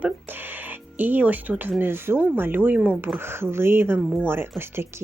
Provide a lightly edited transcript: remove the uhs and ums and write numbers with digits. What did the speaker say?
І ось тут внизу малюємо бурхливе море. Ось такі.